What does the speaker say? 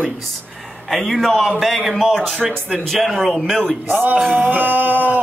And you know I'm banging more tricks than General Millie's. Oh.